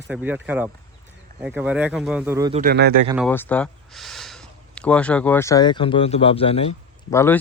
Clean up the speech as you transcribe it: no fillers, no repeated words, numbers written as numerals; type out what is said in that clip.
বিরাট খারাপ একেবারে, এখন পর্যন্ত রোদ উঠে নাই। দেখেন অবস্থা, কুয়াশা কুয়াশা, এখন পর্যন্ত ভাব যায় নাই। ভালো।